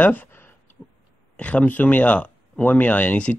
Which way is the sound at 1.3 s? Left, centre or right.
Left.